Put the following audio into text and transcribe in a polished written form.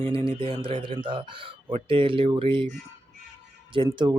ಏನೇನಿದೆ ಅಂದರೆ, ಇದರಿಂದ ಹೊಟ್ಟೆಯಲ್ಲಿ ಉರಿ, ಜಂತು.